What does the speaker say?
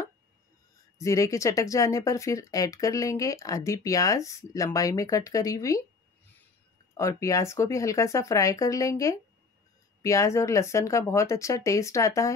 ज़ीरे के चटक जाने पर फिर ऐड कर लेंगे आधी प्याज लंबाई में कट करी हुई और प्याज को भी हल्का सा फ्राई कर लेंगे। प्याज और लहसुन का बहुत अच्छा टेस्ट आता है।